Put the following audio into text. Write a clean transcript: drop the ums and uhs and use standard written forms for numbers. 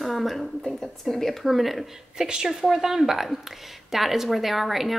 I don't think that's going to be a permanent fixture for them, but that is where they are right now.